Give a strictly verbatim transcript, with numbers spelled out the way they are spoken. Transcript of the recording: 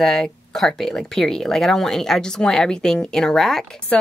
The carpet, like period. Like I don't want any, I just want everything in a rack. So.